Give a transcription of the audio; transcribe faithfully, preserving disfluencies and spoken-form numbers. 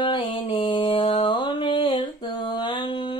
إني أمرت أن.